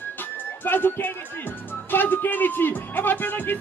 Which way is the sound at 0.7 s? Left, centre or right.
Left.